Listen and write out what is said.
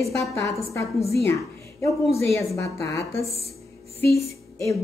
Batatas para cozinhar. Eu cozinhei as batatas, eu